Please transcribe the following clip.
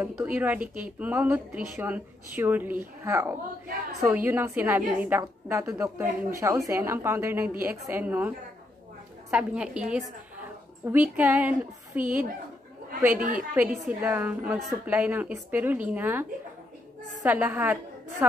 To eradicate malnutrition surely help. So, yun ang sinabi ni Dato Dr. Lim Siow Jin, ang founder ng DXN, no? Sabi niya is, we can feed, pwede silang mag-supply ng spirulina sa lahat, sa